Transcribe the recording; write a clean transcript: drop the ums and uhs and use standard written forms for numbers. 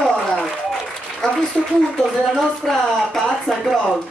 Allora, a questo punto, se la nostra pazza è pronta.